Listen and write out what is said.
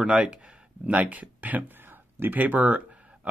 Nike, the paper.